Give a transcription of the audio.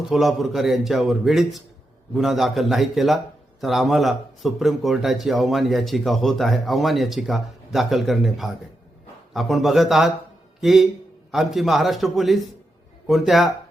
सोलापूरकर यांच्यावर वेळीच गुन्हा दाखल नाही केला तर आम्हाला सुप्रीम कोर्टाची अवमान याचिका होत आहे, अवमान याचिका दाखल करणे भाग आहे. आपण बघत आहात की आमची महाराष्ट्र पोलीस कोणत्या